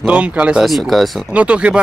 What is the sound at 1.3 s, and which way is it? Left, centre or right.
Speech, centre.